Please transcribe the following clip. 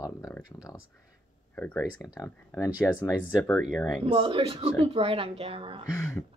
Lot of the original dolls. Her gray skin tone. And then she has some nice zipper earrings. Well, they're so bright on camera.